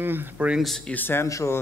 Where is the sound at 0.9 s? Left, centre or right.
Left.